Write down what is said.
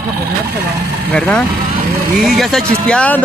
¿Verdad? Y ya está chispeando.